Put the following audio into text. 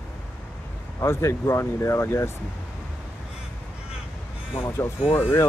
I just keep grinding it out, I guess. Not much else for it, really.